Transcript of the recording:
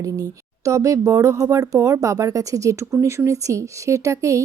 পারিনি। তবে বড় হবার পর বাবার কাছে যেটুকুনি শুনেছি সেটাকেই।